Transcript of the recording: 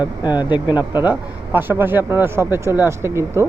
দেখবেন আপনারা। পাশাপাশি আপনারা শপে চলে আসলে কিন্তু।